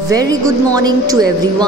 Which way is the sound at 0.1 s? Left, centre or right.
Centre.